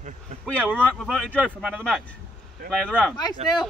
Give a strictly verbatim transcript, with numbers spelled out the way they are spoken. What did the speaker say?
But yeah, we're right, we're voting Joe for man of the match. Player of the round. I still.